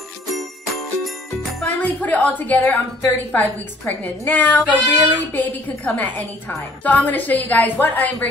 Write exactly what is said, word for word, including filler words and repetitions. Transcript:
I finally put it all together. I'm thirty-five weeks pregnant now, so really, baby could come at any time. So I'm gonna show you guys what I'm bringing.